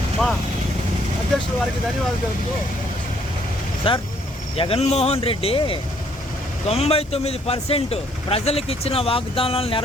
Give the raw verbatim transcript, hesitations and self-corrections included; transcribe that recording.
మా అధ్యక్షుల వారికి ధన్యవాదాలు తెలుపుతూ. సార్, జగన్మోహన్ రెడ్డి తొంభై తొమ్మిది పర్సెంట్ ప్రజలకు ఇచ్చిన వాగ్దానాలు.